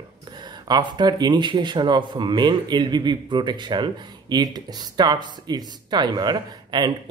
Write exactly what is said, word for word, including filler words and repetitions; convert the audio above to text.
After initiation of main L B B protection, it starts its timer and